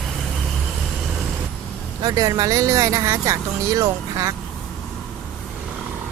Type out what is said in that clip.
เราเดินมาเรื่อยๆนะคะ จากตรงนี้โรงพัก